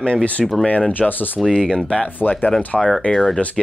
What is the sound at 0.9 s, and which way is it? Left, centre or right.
Speech, left.